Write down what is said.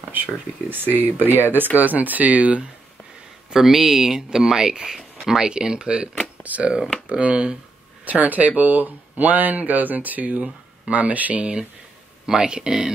Not sure if you can see, but yeah, this goes into, for me, the mic input. So boom. Turntable one goes into my Maschine mic in.